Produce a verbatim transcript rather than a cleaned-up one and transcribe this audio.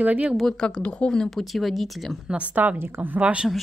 Человек будет как духовным путеводителем, наставником в вашем.